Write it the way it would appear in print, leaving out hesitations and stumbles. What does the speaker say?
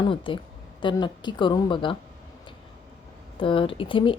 होते, तर नक्की करून बघा. तर इथे मी